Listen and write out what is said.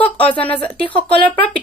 অজনজাতিসকলৰ পৰা।